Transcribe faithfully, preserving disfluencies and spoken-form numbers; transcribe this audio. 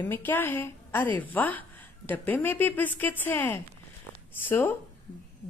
में क्या है? अरे वाह, डब्बे में भी बिस्किट्स हैं। सो।